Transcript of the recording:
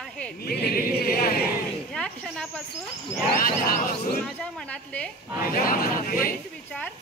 आहे. ह्या क्षणापासून माझ्या मनातले वाईट विचार.